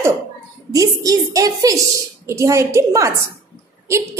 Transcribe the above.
তো? This is a fish, এটি হয় একটি মাছ। ইট।